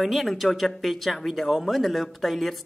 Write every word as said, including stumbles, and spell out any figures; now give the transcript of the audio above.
ហើយអ្នកនឹងចូលចិត្តពេលចាក់វីដេអូមើលនៅលើផ្ទៃលាត។